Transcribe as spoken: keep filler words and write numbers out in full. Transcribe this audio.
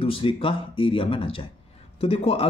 दूसरे का एरिया में ना जाए। तो देखो।